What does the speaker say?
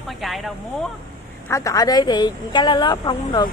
Có chạy đâu múa. Thôi cọi đi thì cái lá lớp không cũng được.